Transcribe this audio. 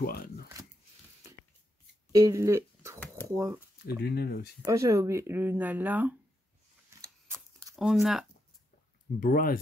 Et les trois. Et Lunala aussi. Oh, j'avais oublié Lunala. On a Brazil.